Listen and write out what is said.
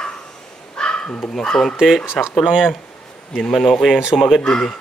Lubog ng konti. Sakto lang yan. Hindi naman okay yung sumagad dun eh.